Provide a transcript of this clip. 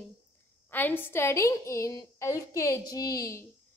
I am studying in LKG.